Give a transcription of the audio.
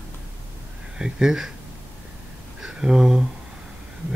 Like this. So.